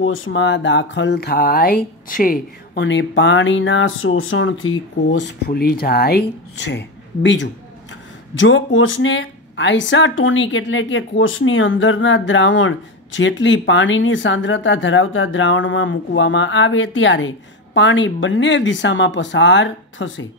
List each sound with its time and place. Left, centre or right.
0.0 s speech: left